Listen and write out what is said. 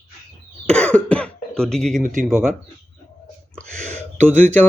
তো ডিগ্রি কিন্তু তিন প্রকার। তো যদি চ্যানেল।